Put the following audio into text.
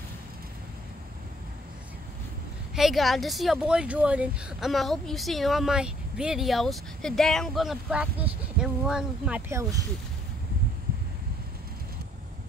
Hey guys, this is your boy Jordan. I hope you've seen all my videos. Today I'm gonna practice and run with my parachute.